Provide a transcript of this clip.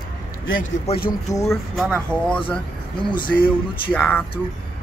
Gente, depois de um tour lá na Rosa, no museu, no teatro,